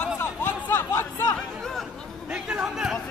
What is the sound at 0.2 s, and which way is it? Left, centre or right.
Chatter, left.